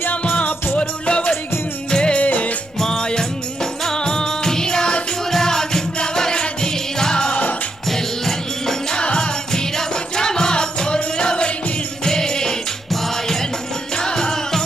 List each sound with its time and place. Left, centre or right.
0.1 s music: left
2.2 s music: left
2.8 s music: centre
8.9 s music: left